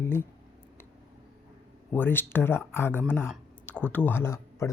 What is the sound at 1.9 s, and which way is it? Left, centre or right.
Speech, centre.